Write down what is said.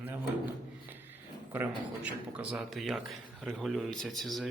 Не видно. Окремо хочу показати, як регулюються ці.